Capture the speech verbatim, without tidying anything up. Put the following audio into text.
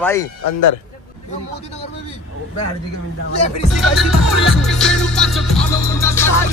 भाई अंदर। मोदी नगर में भी। हर जगह मिलता है।